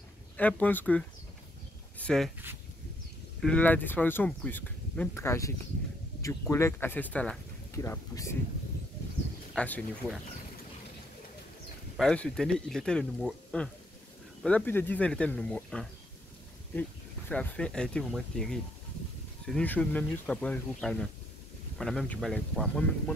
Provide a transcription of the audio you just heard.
Elle pense que c'est la disparition brusque, même tragique, du collègue à ce stade-là qui l'a poussé à ce niveau-là. Parce que ce dernier, il était le numéro 1. Pendant plus de 10 ans, il était le numéro 1. Et sa fin a été vraiment terrible. C'est une chose, même jusqu'à présent, je vous parle même. On a même du mal à y croire. Moi-même,